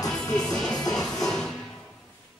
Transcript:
Здесь есть.